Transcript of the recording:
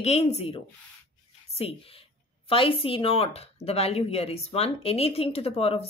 Again 0. See, 5C naught, the value here is 1. Anything to the power of